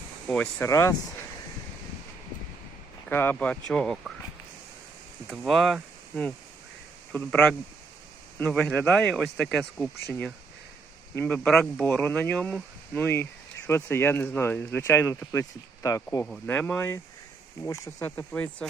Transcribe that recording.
Ось раз. Кабачок. Два. Ну, тут брак. Ну, виглядає ось таке скупчення. Ніби брак бору на ньому. Ну і що це, я не знаю. Звичайно, в теплиці такого немає, тому що це теплиця.